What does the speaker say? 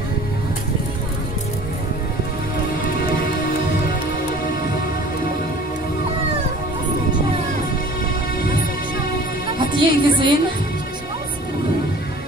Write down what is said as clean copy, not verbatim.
Habt ihr ihn gesehen?